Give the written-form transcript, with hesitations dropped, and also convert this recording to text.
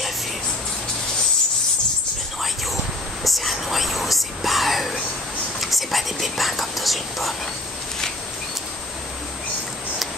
Vu le noyau, c'est un noyau, c'est pas des pépins comme dans une pomme.